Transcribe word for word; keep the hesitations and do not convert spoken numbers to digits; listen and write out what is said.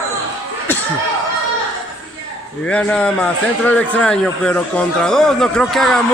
Y vean nada más, entra el extraño, pero contra dos no creo que haga mucho.